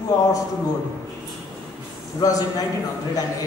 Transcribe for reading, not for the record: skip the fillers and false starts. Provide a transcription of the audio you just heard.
2 hours to load. It was in 1908.